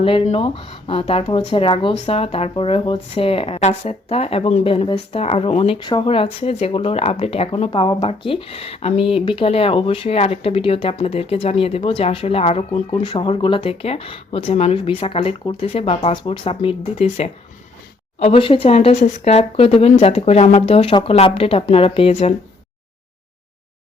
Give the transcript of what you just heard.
Salerno, তারপর হচ্ছে রাগোসা, তারপরে হচ্ছে কাসেত্তা এবং বেনভেস্তা, আরও অনেক শহর আছে যেগুলোর আপডেট এখনও পাওয়া বাকি। আমি বিকালে অবশ্যই আরেকটা ভিডিওতে আপনাদেরকে জানিয়ে দেবো যে আসলে আরও কোন কোন শহরগুলো থেকে হচ্ছে মানুষ ভিসা কালেক্ট করতেছে বা পাসপোর্ট সাবমিট দিতেছে। অবশ্যই চ্যানেলটা সাবস্ক্রাইব করে দেবেন যাতে করে আমার দেওয়া সকল আপডেট আপনারা পেয়ে যান।